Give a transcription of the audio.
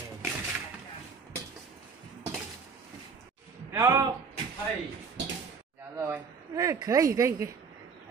哎，可以可以可以。